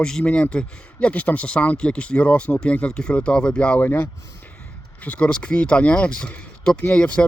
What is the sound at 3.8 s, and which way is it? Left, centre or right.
Speech, left.